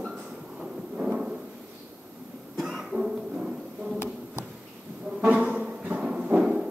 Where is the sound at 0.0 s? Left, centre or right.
Centre.